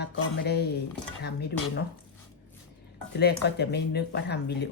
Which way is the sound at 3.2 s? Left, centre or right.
Left.